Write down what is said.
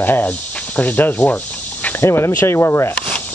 I had, because it does work. Anyway, let me show you where we're at.